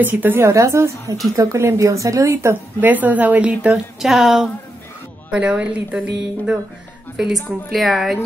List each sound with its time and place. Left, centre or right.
0.0 s a woman's voice: right
0.4 s speech: right
2.8 s a woman's voice: right
3.7 s speech: centre
5.3 s a woman's voice: centre
7.2 s a woman's voice: centre